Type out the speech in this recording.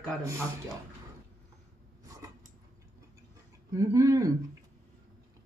색깔은 바뀌어.